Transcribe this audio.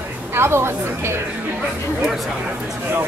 Alba wants some cake.